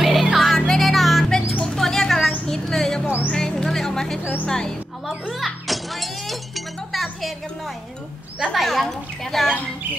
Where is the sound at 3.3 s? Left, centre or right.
Centre.